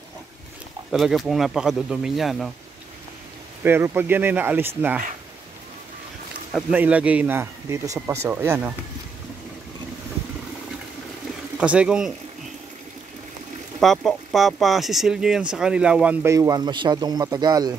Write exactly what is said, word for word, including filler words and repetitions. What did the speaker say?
Talaga pong napakadudumi niya, no? Pero pag yan ay naalis na at nailagay na dito sa paso, ayan, no? Kasi kung papa, papasisil nyo yan sa kanila one by one, masyadong matagal.